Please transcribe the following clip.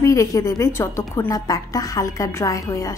রেখে দেবে যতক্ষণ না প্যাকটা হালকা ড্রাই হয়ে আসে।